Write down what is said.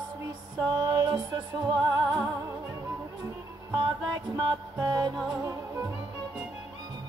Suis seule ce soir avec ma peine.